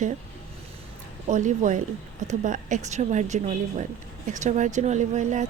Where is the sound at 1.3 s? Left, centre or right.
Right.